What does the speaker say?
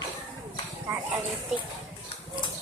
That everything.